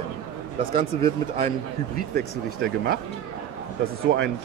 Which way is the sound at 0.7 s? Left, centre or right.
Centre.